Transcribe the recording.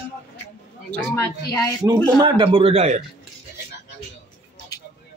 Pas mati air. Nunggu pemadam baru ada air.